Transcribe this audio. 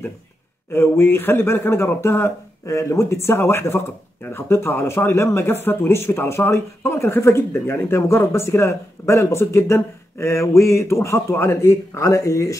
وخلي بالك أنا جربتها لمدة ساعة واحدة فقط، يعني حطيتها على شعري لما جفت ونشفت على شعري، طبعا كان خفيفة جدا، يعني انت مجرد بس كده بلل بسيط جدا، وتقوم حاطه على الايه، على.